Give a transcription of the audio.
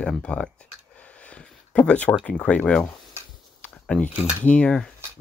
Impact. Privit's working quite well, and you can hear